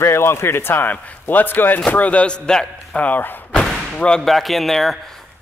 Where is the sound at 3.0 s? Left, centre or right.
Left.